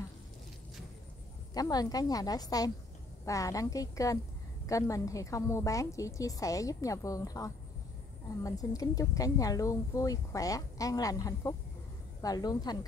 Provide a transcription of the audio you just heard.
Cảm ơn cả nhà đã xem và đăng ký kênh. Kênh mình thì không mua bán, chỉ chia sẻ giúp nhà vườn thôi. Mình xin kính chúc cả nhà luôn vui khỏe, an lành, hạnh phúc và luôn thành công.